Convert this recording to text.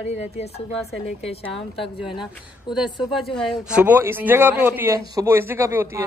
पड़ी रहती है सुबह से लेके शाम तक जो है ना, उधर सुबह जो है सुबह इस जगह पे होती है, सुबह इस जगह पे होती है।